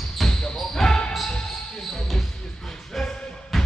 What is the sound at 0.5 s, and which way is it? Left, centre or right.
Basketball bounce, centre.